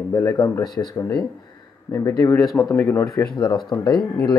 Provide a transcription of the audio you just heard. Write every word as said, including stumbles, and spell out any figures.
Bell icon press చేసుకోండి. మేము పెట్టే వీడియోస్ మొత్తం మీకు నోటిఫికేషన్ ద్వారా వస్తుంటాయి. మీరు.